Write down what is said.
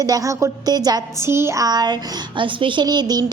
দেখা করতে যাচ্ছি। আর স্পেশালি এই দিনটা।